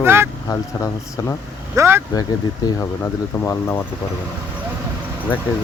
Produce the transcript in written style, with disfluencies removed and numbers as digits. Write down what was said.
হাল ছাড়া হচ্ছে না, ব্যাকে দিতেই হবে, না দিলে তো মাল নামাতে পারবে না। ব্যাকে।